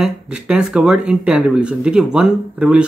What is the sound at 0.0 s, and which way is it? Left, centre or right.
Speech, centre.